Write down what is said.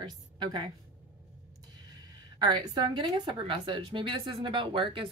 Okay. All right, so I'm getting a separate message. Maybe this isn't about work as